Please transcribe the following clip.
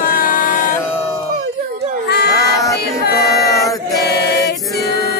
Happy birthday to